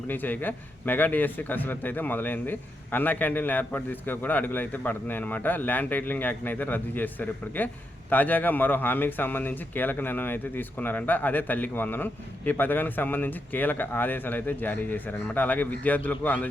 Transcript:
పంపిణీ చేయగా mega DSC కసరత్తు అయితే మొదలైంది. అన్న క్యాంటీన్ల ఏర్పాటు దిశగా కూడా అడుగులు అయితే పడుతున్నాయి అనమాట. ల్యాండ్ టైటిలింగ్ యాక్ట్ని అయితే రద్దు చేస్తారు ఇప్పటికే. తాజాగా మరో హామీకి సంబంధించి కీలక నిర్ణయం అయితే తీసుకున్నారంట. అదే తల్లికి వందనం. ఈ పథకానికి సంబంధించి కీలక ఆదేశాలు అయితే జారీ చేశారనమాట. అలాగే విద్యార్థులకు.